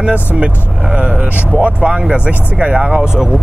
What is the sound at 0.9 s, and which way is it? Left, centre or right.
Speech, right.